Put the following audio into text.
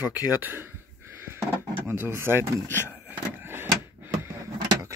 Verkehrt. Und so Seiten.